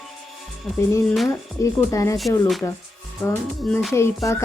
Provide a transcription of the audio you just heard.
അപ്പോൾ ഇനി ഇന്ന് ഈ കൂട്ടാനൊക്കെ ഉള്ളൂ കേട്ടോ. അപ്പോൾ ഇന്ന് ഷേപ്പാക്കാൻ.